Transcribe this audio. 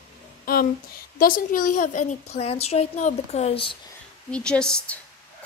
Doesn't really have any plants right now because we just